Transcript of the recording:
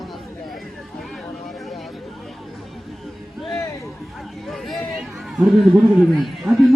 அடுத்து இந்த பொண்ணு கொடுக்குறேன்.